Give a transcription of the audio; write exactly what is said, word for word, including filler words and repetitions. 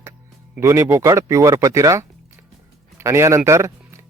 दोन्ही बोकड प्युअर पतिरा. आणि यानंतर.